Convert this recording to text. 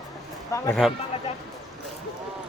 นะครับ